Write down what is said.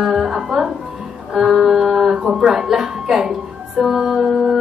Apa, corporate lah kan. So.